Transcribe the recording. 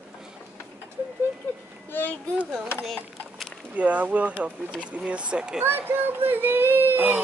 Yeah, I will help you. Just give me a second. I don't believe.